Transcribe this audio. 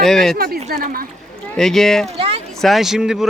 Evet. Kaçma bizden ama. Ege, sen şimdi buraya.